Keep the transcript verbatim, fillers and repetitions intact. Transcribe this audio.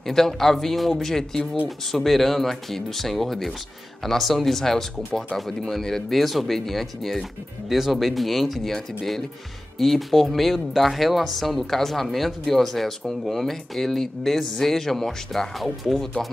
Então havia um objetivo soberano aqui do Senhor Deus. A nação de Israel se comportava de maneira desobediente, desobediente diante dele, e por meio da relação do casamento de Oséias com Gomer, ele deseja mostrar ao povo, tornar